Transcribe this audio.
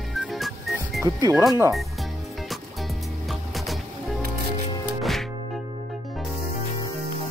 グッピーおらんな。